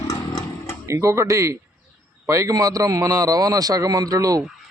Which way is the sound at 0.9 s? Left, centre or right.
Right.